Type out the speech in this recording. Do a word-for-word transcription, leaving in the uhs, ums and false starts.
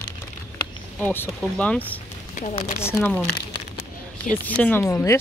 Also for buns. Давай, давай. Cinnamon. It's cinnamon, yes?